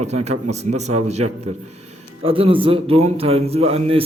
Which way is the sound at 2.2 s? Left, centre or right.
Right.